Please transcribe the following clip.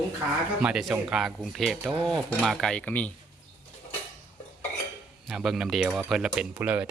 มาแต่สงขลากรุงเทพ โต ผู้มาไกลก็มี เบิ่งนำเดียวว่าเพิ่นละเป็นผู้เลอ